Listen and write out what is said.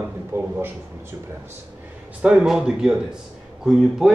Pol u vašu funkciju prenosa. Stavimo ovde geodes, koji mi je